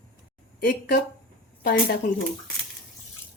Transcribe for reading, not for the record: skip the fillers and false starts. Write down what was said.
1 cup पाणी टाकून घेऊ.